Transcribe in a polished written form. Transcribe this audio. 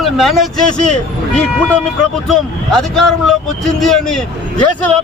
Manage చేసి ఈ కూటమి ప్రభుత్వం అధికారంలోకి వచ్చింది అని దేశవ్యాప్తంగా.